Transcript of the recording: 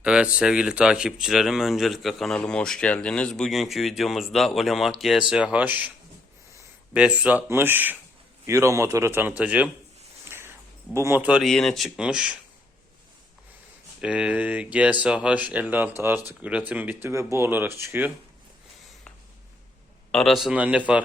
Evet sevgili takipçilerim, öncelikle kanalıma hoş geldiniz. Bugünkü videomuzda Olimak GSH 560 Euro motoru tanıtacağım. Bu motor yeni çıkmış. GSH 56 artık üretim bitti ve bu olarak çıkıyor. Arasında ne fark